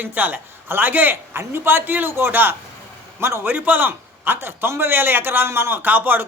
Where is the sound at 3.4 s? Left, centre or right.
Right.